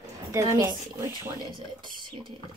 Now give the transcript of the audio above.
Let me see, which one is it? It is.